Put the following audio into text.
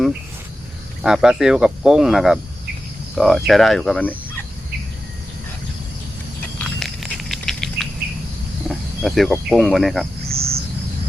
ปลาซิวกับกุ้งนะครับ ก็ใช้ได้อยู่ครับอันนี้ ปลาซิวกับกุ้งบนนี้ครับ